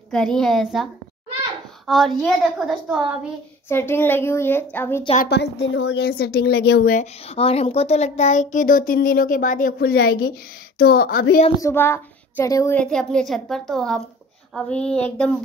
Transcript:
करी है ऐसा। और ये देखो दोस्तों, अभी सेटिंग लगी हुई है, अभी 4-5 दिन हो गए हैं सेटिंग लगे हुए हैं और हमको तो लगता है कि 2-3 दिनों के बाद ये खुल जाएगी। तो अभी हम सुबह चढ़े हुए थे अपने छत पर, तो हम अभी एकदम।